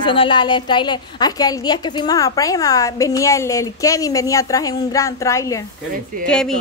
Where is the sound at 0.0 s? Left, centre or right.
Left.